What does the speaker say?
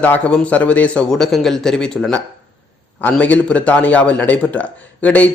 தாகவும் சர்வதேச ஊடகங்கள் தெரிவித்துள்ளன. அண்மையில் பிரித்தானியாவில் நடைபெற்ற இடை